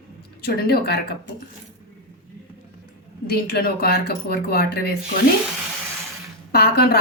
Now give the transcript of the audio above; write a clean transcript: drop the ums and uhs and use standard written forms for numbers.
చూడండి, ఒక అరకప్పు. దీంట్లోనే ఒక అరకప్పు వరకు వాటర్ వేసుకొని పాకం.